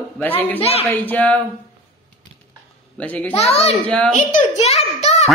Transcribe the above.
Bahasa Inggrisnya apa hijau? Bahasa Inggrisnya apa hijau? Itu jatuh.